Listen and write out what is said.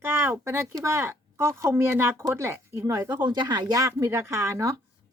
9ป้านาคิดว่าก็คงมีอนาคตแหละ อีกหน่อยก็คงจะหายากมีราคาเนาะ